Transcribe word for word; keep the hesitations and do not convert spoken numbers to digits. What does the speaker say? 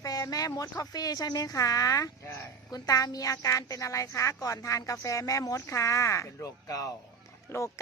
แฟแม่มดคอฟฟี่ใช่ไหมคะ ใช่ คุณตามีอาการเป็นอะไรคะ ก่อนทานกาแฟแม่มดค่ะ เป็นโรคเกาต์ โรค